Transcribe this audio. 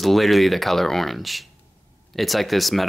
Literally the color orange. It's like this metal.